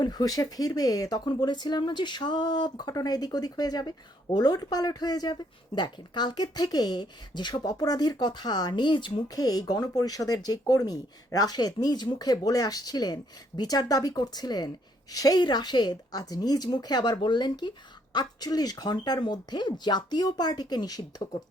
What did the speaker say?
হুঁশে ফিরবে তখন বলেছিলাম না যে সব ঘটনা এদিক ওদিক হয়ে যাবে, ওলট পালট হয়ে যাবে। দেখেন, কালকের থেকে যেসব অপরাধীর কথা নিজ মুখে এই গণপরিষদের যে কর্মী রাশেদ নিজ মুখে বলে আসছিলেন, বিচার দাবি করছিলেন, সেই রাশেদ আজ নিজ মুখে আবার বললেন কি, 48 ঘন্টার মধ্যে জাতীয় পার্টিকে নিষিদ্ধ করতে।